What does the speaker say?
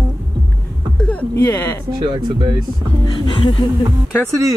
Yeah. She likes the bass. Cassidy